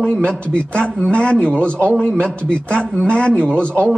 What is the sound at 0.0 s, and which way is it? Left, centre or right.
A man's voice, centre.